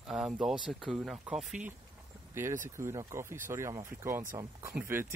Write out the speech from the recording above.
Daar's 'n Kahuna Coffee. There is a Kahuna Coffee. Sorry, I'm Afrikaans, I'm converting.